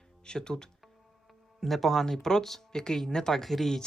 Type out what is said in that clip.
Що тут непоганий проц, який не так гріється.